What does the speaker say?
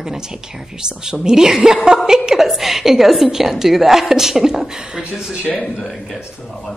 Going to take care of your social media. He goes, you can't do that, you know. Which is a shame that it gets to that level.